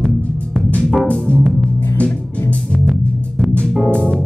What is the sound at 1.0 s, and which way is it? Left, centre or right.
Music, left.